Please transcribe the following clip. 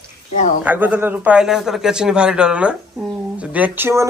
ଆଗ ଯେତେବେଳେ ରୂପା ଆଇଲା, ସେତେବେଳେ କେଚିନି ଭାରି ଡର ନା, ଦେଖି ମାନେ।